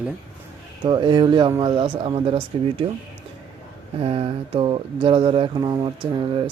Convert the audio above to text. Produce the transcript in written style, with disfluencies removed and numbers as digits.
তো এই হলো আমাদের আজকে ভিডিও। তো যারা যারা এখনও আমার চ্যানেলে।